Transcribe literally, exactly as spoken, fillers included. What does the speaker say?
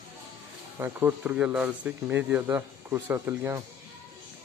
Mana ko'rib turganlaringizdek, mediada ko'rsatilgan.